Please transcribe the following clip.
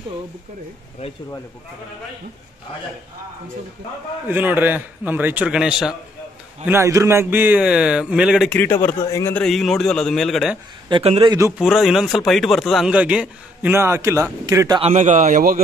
ರಾಯಚೂರು ವಾಲೆ ಬುಕ್. ಇದು ನೋಡ್ರಿ ನಮ್ಮ ರಾಯಚೂರು ಗಣೇಶ. ಇನ್ನ ಇದ್ರ ಮ್ಯಾಗ ಬಿ ಮೇಲ್ಗಡೆ ಕಿರೀಟ ಬರ್ತದೆ. ಹೆಂಗಂದ್ರೆ ಈಗ ನೋಡಿದ್ವಲ್ಲ ಅದು ಮೇಲ್ಗಡೆ, ಯಾಕಂದ್ರೆ ಇದು ಪೂರಾ ಇನ್ನೊಂದು ಸ್ವಲ್ಪ ಹೈಟ್ ಬರ್ತದೆ, ಹಂಗಾಗಿ ಇನ್ನ ಹಾಕಿಲ್ಲ ಕಿರೀಟ. ಆಮ್ಯಾಗ ಯಾವಾಗ.